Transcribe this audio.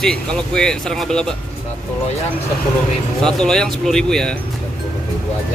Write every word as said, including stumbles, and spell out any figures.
Sih, kalau kue sarang laba-laba satu loyang sepuluh ribu. Satu loyang sepuluh ribu ya. sepuluh ribu aja.